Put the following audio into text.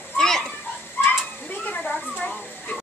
Give it. You making our dogs cry?